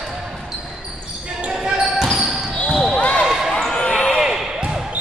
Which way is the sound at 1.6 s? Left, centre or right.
Centre.